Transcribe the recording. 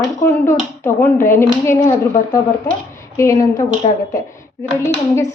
ಮಾಡಿಕೊಂಡು ತೊಗೊಂಡ್ರೆ ನಿಮಗೇನೆ ಆದರೂ ಬರ್ತಾ ಬರ್ತಾ ಏನಂತ ಗೊತ್ತಾಗುತ್ತೆ. ಇದರಲ್ಲಿ ನಮಗೆ.